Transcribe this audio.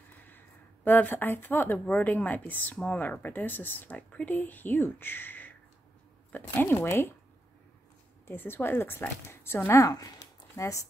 But I thought the wording might be smaller, but this is like pretty huge. But anyway, this is what it looks like. So now, let's